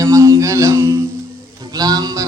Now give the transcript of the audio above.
మంగళం. శుక్లాంబ.